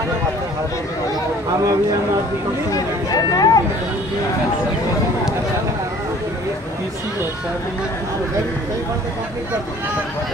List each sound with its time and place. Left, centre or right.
3.1 s speech: left